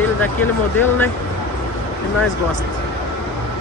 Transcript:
Ele daquele modelo, né? Que nós gostamos.